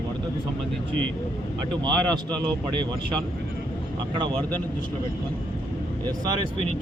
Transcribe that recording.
వరదకు సంబంధించి అటు మహారాష్ట్రలో పడే వర్షాలు, అక్కడ వరదను దృష్టిలో పెట్టుకొని ఎస్ఆర్ఎస్పి నుంచి.